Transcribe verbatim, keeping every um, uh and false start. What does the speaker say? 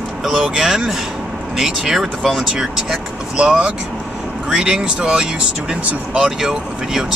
Hello again, Nate here with the Volunteer Tech Vlog. Greetings to all you students of audio, video.